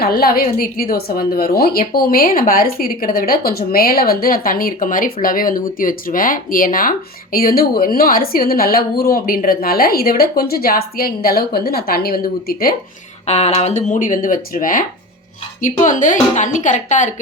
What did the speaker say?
நல்லாவே வந்து இட்லி தோசை வந்து வரும். எப்போவுமே நம்ம அரிசி இருக்கிறத விட கொஞ்சம் மேலே வந்து நான் தண்ணி இருக்க மாதிரி ஃபுல்லாகவே வந்து ஊற்றி வச்சுருவேன். ஏன்னா இது வந்து இன்னும் அரிசி வந்து நல்லா ஊறும் அப்படின்றதுனால இதை விட கொஞ்சம் ஜாஸ்தியாக இந்த அளவுக்கு வந்து நான் தண்ணி வந்து ஊற்றிட்டு நான் வந்து மூடி வந்து வச்சுருவேன். இப்போ வந்து தண்ணி கரெக்டாக இருக்குது.